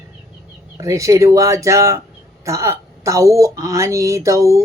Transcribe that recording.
ഋഷിരുവാച തൗ ആനീതൗ.